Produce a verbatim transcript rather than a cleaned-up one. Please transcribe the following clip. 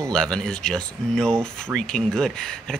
eleven is just no freaking good. I gotta